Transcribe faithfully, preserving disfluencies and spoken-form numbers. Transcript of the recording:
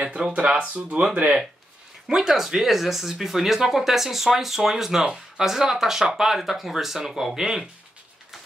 Entra o traço do André. Muitas vezes essas epifanias não acontecem só em sonhos, não. Às vezes ela tá chapada e tá conversando com alguém.